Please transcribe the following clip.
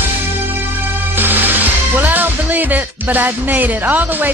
Well, I don't believe it, but I've made it all the way.